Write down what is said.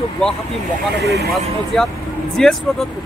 গুৱাহাটী মহানগৰীৰ মাজমজিয়াত GS ৰোডত।